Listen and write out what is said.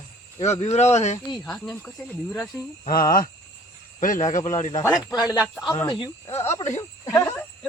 એવા બીવરાવા છે. ઈ હાથ ને એમ કરશે એટલે બીવરાશે. હા, ભલે લાગે પલાળી લાગે. ભલે પલાળી લાગતા, આપણે શું? આપણે શું?